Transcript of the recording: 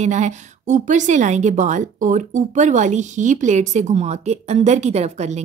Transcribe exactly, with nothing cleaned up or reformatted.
लेना है। ऊपर से लाएंगे बाल और ऊपर वाली ही प्लेट से घुमा के अंदर की तरफ कर लेंगे।